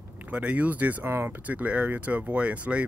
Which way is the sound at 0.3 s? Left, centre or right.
Centre.